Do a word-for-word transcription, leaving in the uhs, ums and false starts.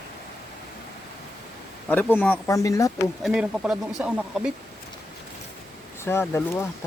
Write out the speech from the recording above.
Are po mga kaparmbin lahat oh. Ay meron pa pala doon isa oh nakakabit. Isa, dalawa,